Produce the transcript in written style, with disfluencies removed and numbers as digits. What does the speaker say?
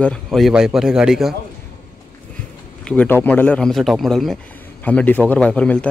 और ये वाइपर है गाड़ी का, क्योंकि टॉप मॉडल है और हमेशा टॉप मॉडल में हमें डिफॉगर वाइपर मिलता है।